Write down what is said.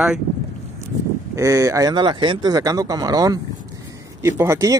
Ahí anda la gente sacando camarón. Y pues aquí.